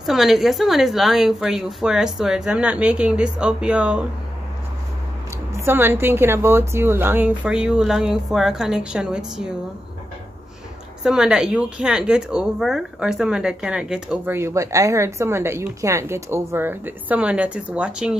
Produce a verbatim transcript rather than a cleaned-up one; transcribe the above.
Someone is, yeah, someone is longing for you. Four of Swords. I'm not making this up, yo. Someone thinking about you, longing for you, longing for a connection with you. Someone that you can't get over, or someone that cannot get over you. But I heard someone that you can't get over. Someone that is watching